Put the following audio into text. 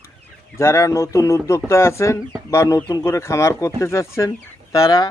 যারা নতুন উদ্যোক্তা আছেন বা নতুন করে খামার করতে চাচ্ছেন তারা।